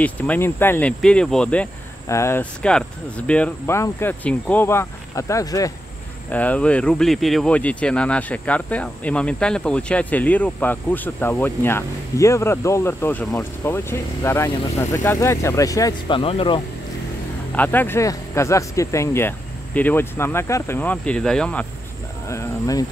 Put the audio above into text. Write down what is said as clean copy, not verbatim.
Есть моментальные переводы с карт Сбербанка, Тинькова, а также вы рубли переводите на наши карты и моментально получаете лиру по курсу того дня. Евро, доллар тоже можете получить. Заранее нужно заказать, обращайтесь по номеру. А также казахский тенге. Переводите нам на карту, и мы вам передаем моментально.